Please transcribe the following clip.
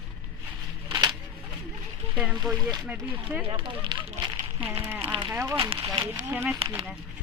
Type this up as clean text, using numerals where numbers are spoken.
Benim boyu yetmediği için he, arkaya koymuşlar, yetişemesinler.